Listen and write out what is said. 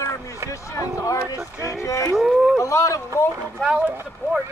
Musicians, artists, DJs, a lot of local talent support.